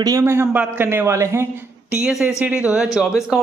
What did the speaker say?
Video में हम बात करने वाले हैं TSACET 2024 का।